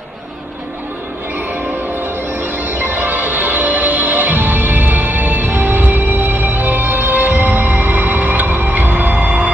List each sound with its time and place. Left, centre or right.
2.0 s tubular bells: right